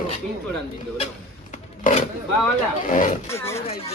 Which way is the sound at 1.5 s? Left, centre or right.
Left.